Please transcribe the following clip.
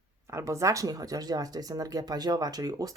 Albo zacznij chociaż działać, to jest energia paziowa, czyli ust.